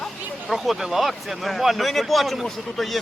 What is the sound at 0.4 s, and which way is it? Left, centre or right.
Speech, centre.